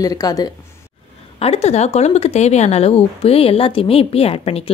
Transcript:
இருக்காது. அடுத்ததாக குழம்புக்கு தேவையான அளவு உப்பு எல்லாத்தையுமே இப்போ ஆட் பண்ணிக்கலாம்.